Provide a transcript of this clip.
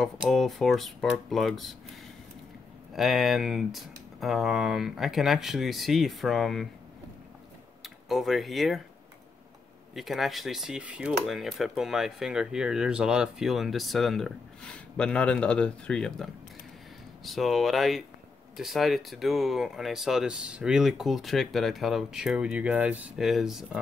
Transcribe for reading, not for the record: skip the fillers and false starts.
Of all four spark plugs, and I can actually see from over here, you can actually see fuel, and if I put my finger here, there's a lot of fuel in this cylinder, but not in the other three of them. So what I decided to do when I saw this really cool trick that I thought I would share with you guys is